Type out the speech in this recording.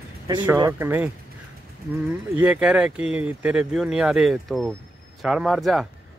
शौक नहीं, ये कह रहा है कि तेरे व्यू नहीं आ रहे तो छाल मार जा।